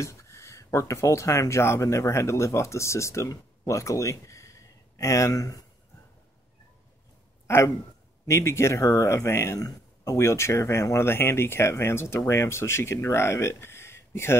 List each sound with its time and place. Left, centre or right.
0.0 s speech: left
8.3 s speech: left